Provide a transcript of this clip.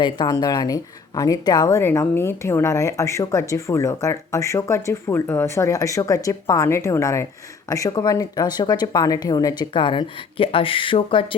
तांदळाने आणि त्यावर आहे ना मी ठेवणार आहे अशोकाची फुलं, कारण अशोकाची फुल, सॉरी, अशोकाची पाने ठेवणार आहे. अशोकाचे पाने ठेवण्याचे कारण की अशोकाचे.